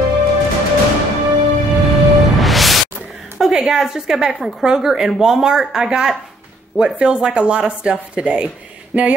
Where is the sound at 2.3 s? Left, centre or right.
Centre.